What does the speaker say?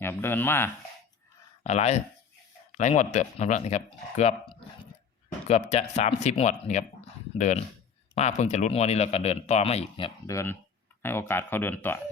นี่ครับเดินมา หลาย หลายงวดเติบนะครับนี่ครับเกือบจะ30งวดนี่ครับเดินมาเพิ่งจะรุดงวดนี้แล้วก็เดินต่อมาอีกครับเดินให้โอกาสเขาเดินต่อ